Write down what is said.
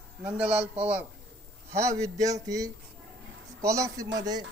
नंदलाल पवार हा विद्यार्थी स्कॉलरशिपमध्ये.